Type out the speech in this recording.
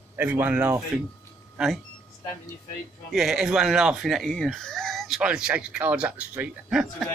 Everyone laughing, eh? Stamping your feet. Yeah, everyone laughing at you, you know, trying to chase cards up the street.